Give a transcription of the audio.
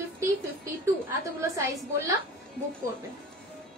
50, 52, এতগুলো সাইজ বললাম, বুক করবে।